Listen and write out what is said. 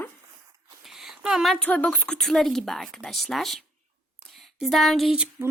Normal toy box kutuları gibi arkadaşlar. Biz daha önce hiç bunu